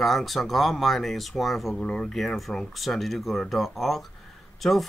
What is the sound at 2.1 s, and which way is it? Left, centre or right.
Speech, centre.